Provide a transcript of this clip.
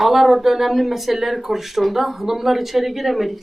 Ağalar orada önemli meseleleri konuştuğunda hanımlar içeri giremedikleri.